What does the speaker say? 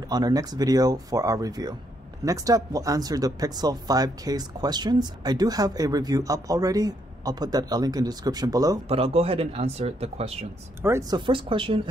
On our next video for our review. Next up, we'll answer the Pixel 5 case questions. I do have a review up already. I'll put that link in the description below, but I'll go ahead and answer the questions. Alright, so first question.